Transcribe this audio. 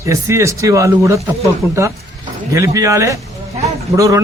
SC ST వాళ్ళు కూడా తప్పకుండా గెలిపియాలి. ఇప్పుడు.